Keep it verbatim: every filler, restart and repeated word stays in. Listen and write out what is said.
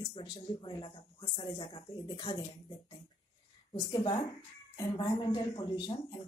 Exploitation भी होने लगा बहुत सारे जगह पे, देखा गया है that time. उसके बाद environmental pollution and.